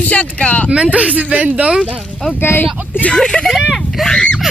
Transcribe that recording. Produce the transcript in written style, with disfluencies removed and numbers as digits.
Siatka. Mentosy będą. Okej.